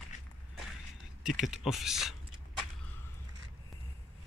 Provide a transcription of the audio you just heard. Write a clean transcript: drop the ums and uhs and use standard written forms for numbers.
Ticket office.